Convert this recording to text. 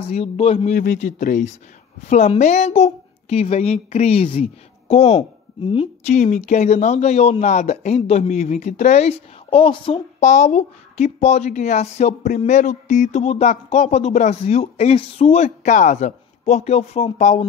Brasil 2023? Flamengo, que vem em crise com um time que ainda não ganhou nada em 2023, ou São Paulo, que pode ganhar seu primeiro título da Copa do Brasil em sua casa, porque o São Paulo.